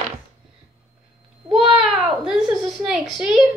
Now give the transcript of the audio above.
Wow, this is a snake, see?